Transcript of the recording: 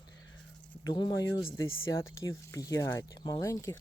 Думаю, з десятків 5. Маленьких.